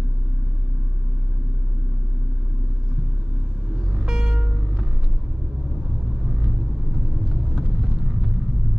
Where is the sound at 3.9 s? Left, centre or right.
Centre.